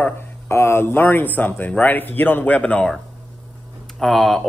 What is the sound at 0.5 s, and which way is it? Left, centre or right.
Speech, left.